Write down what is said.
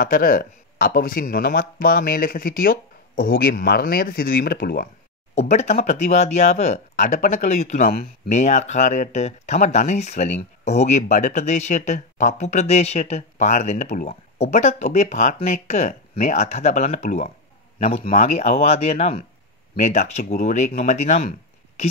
අතර අප විසින් නොනවත්වා මේ ලෙස සිටියොත් ඔහුගේ මරණයද සිදුවීමට පුළුවන්. ඔබට තම ප්‍රතිවාදියාව අඩපණ කළ යුතු නම් මේ ආකාරයට තම දණහිස් වලින් ඔහුගේ බඩ ප්‍රදේශයට, පපු ප්‍රදේශයට පහර දෙන්න පුළුවන්. ඔබටත් ඔබේ පාර්ට්නර් එක්ක මේ අත්හදා බලන්න පුළුවන්. නමුත් මාගේ අවවාදය නම් මේ දක්ෂ ගුරුවරයෙක් නොමැති නම්.